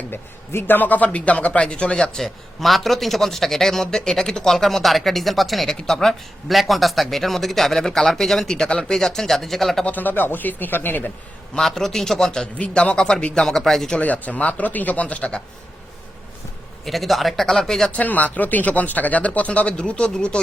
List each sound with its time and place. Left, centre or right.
0.1 s a man's voice: left; by 9.8 s centre
9.8 s speech: left
11.6 s a man's voice: centre
12.5 s a man's voice: left; by 13.9 s centre
14.0 s speech: left
16.8 s speech: centre
17.4 s a man's voice: centre
17.9 s speech: left